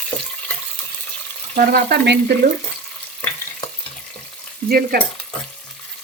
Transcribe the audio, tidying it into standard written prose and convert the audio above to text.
తర్వాత మెంతులు, జీలకర్ర.